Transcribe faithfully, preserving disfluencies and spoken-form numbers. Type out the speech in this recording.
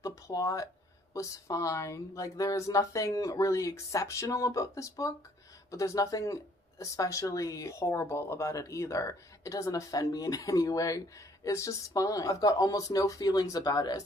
The plot was fine. Like, there is nothing really exceptional about this book, but there's nothing especially horrible about it either. It doesn't offend me in any way. It's just fine. I've got almost no feelings about it.